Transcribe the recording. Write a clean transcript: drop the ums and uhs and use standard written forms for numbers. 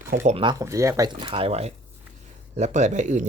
ของผมนะ ผมจะแยกใบสุดท้ายไว้ แล้วเปิดใบอื่น